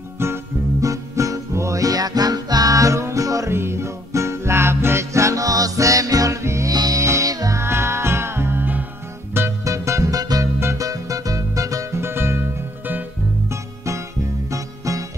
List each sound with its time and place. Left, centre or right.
0.2 s music: right
2.8 s music: right
3.5 s music: right
9.7 s music: right
11.5 s music: right
12.0 s music: right
13.5 s music: right
14.5 s music: right